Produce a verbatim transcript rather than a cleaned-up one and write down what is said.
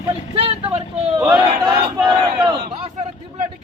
ఇచ్చేంత వరకు బాసర త్రిపుల్.